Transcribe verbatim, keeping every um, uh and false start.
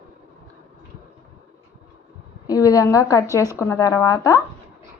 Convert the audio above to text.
ఈ విధంగా కట్ చేసుకున్న తర్వాత.